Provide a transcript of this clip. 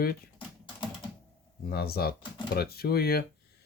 Назад працює.